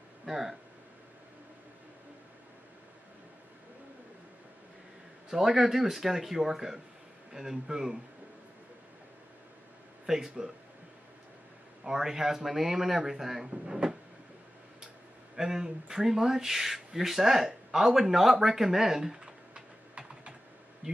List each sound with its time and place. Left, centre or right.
0.2 s speech: centre
5.3 s speech: centre
10.0 s speech: centre
11.8 s speech: centre
13.5 s speech: centre
15.3 s speech: centre
19.1 s typing: centre